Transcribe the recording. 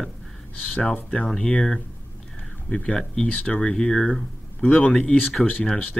South down here. We've got east over here. We live on the east coast of the United States.